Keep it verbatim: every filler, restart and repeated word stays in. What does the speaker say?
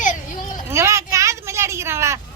இங்க வா, காது மேல அடிக்கிறேன் வா.